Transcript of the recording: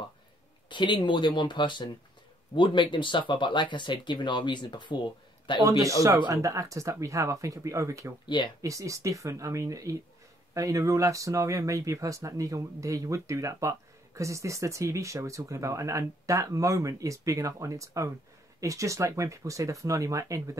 Killing more than one person would make them suffer, but like I said, given our reason before, that it would be on the show and the actors that we have, I think it'd be overkill. Yeah. It's different. I mean, in a real life scenario, maybe a person like Negan, he would do that, but because it's this the TV show we're talking about, and that moment is big enough on its own. It's just like when people say the finale might end with